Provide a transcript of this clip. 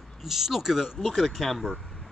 Just look at the camber.